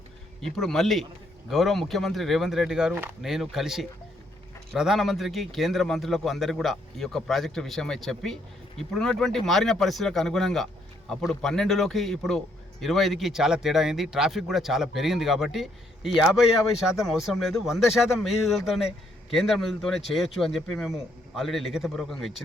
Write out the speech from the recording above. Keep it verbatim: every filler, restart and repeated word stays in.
ఇప్పుడు మళ్ళీ గౌరవ ముఖ్యమంత్రి రేవంత్ రెడ్డి గారు, నేను కలిసి ప్రధానమంత్రికి, కేంద్ర మంత్రులకు అందరికీ కూడా ఈ యొక్క ప్రాజెక్టు విషయమై చెప్పి, ఇప్పుడున్నటువంటి మారిన పరిస్థితులకు అనుగుణంగా అప్పుడు పన్నెండులోకి ఇప్పుడు ఇరవై ఐదుకి చాలా తేడా అయింది, ట్రాఫిక్ కూడా చాలా పెరిగింది. కాబట్టి ఈ యాభై యాభై శాతం అవసరం లేదు, వంద శాతం మీ నిధులతోనే, కేంద్ర నిధులతోనే చేయొచ్చు అని చెప్పి మేము ఆల్రెడీ లిఖితపూర్వకంగా ఇచ్చిన.